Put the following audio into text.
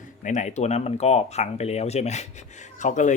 ไหนๆตัวนั้นมันก็พังไปแล้วใช่ไหม เขาก็เลย